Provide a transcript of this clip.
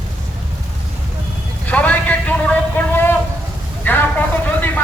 সবাইকে একটু অনুরোধ করব, যারা পথ চলতি।